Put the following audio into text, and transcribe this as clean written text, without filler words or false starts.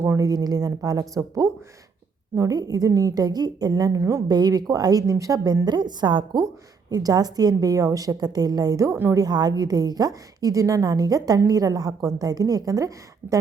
ತೊಗೊಂಡಿದ್ದೀನಿ ಇಲ್ಲಿ ನಾನು ಪಾಲಕ್ ಸೊಪ್ಪು. ನೋಡಿ, ಇದು ನೀಟಾಗಿ ಎಲ್ಲನೂ ಬೇಯಬೇಕು. 5 ನಿಮಿಷ ಬೆಂದರೆ ಸಾಕು, ಇದು ಜಾಸ್ತಿ ಏನು ಬೇಯೋ ಅವಶ್ಯಕತೆ ಇಲ್ಲ. ಇದು ನೋಡಿ ಆಗಿದೆ. ಈಗ ಇದನ್ನು ನಾನೀಗ ತಣ್ಣೀರಲ್ಲಿ ಹಾಕ್ಕೊತಾ ಇದ್ದೀನಿ, ಯಾಕಂದರೆ.